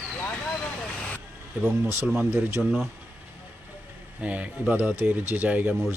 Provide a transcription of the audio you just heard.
এবং মুসলমানদের জন্য ইবাদতের যে জায়গা।